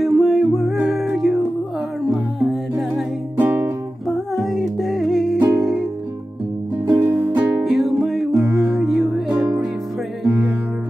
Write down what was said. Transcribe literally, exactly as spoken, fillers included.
My world, you are my night, my day. You my world, you every prayer.